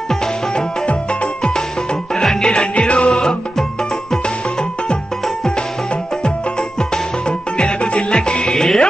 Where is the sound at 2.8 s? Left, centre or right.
Left.